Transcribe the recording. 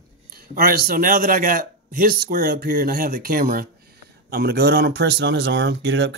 All right, so now that I got his square up here and I have the camera, I'm going to go down and press it on his arm, get it up.